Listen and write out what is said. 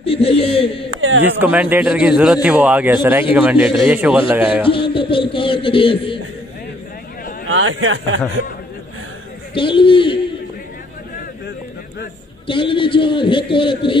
जिस कमेंटेटर की जरूरत थी वो आ गया, सराइकी कमेंटेटर, ये शुगल लगाएगा। कल भी जवान एक और।